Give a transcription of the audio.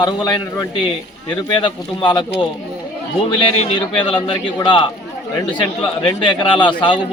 అర్హులైనటువంటి నిరుపేద కుటుంబాలకు, భూమి లేని నిరుపేదలందరికీ కూడా 2 ఎకరాల సాగు.